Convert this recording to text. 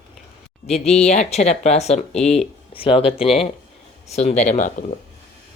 ദ്വിതീയാക്ഷരപ്രാസം ഈ ശ്ലോകത്തിനെ സുന്ദരമാക്കുന്നു.